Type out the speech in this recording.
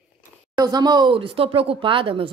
Meus amores, estou preocupada, meus